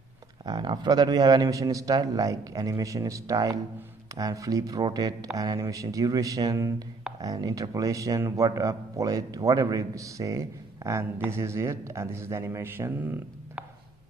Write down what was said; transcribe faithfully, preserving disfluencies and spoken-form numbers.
And after that we have animation style, like animation style and flip, rotate, and animation duration and interpolation, what uh, whatever you say. And this is it, and this is the animation.